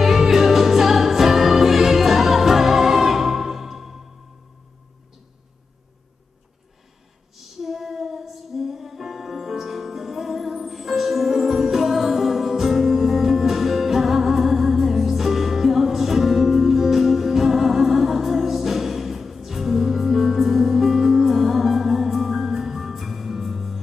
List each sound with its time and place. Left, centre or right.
0.0 s music: centre
7.3 s music: centre